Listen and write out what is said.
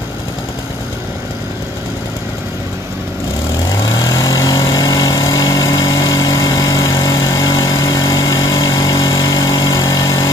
(no speech)